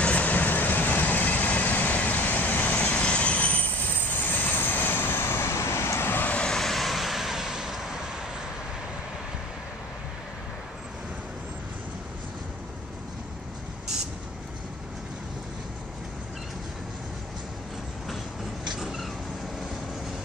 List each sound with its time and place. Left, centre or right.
0.0 s vehicle: left
6.0 s vehicle: left
6.3 s vehicle: centre
6.6 s vehicle: centre
18.8 s vehicle: centre